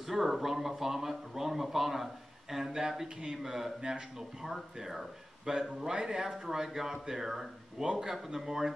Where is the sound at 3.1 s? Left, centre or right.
Right.